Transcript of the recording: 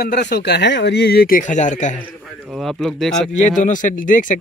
1500 का है और ये 1000 का है। तो आप लोग देख सकते हैं, ये दोनों सेट देख सकते।